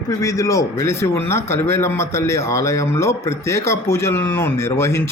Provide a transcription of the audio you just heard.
వీధిలో వెలిసి ఉన్న కలివేలమ్మ తల్లి ఆలయంలో ప్రత్యేక పూజలను నిర్వహించి.